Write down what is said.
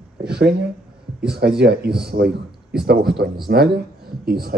Решения, исходя из того, что они знали, и исходя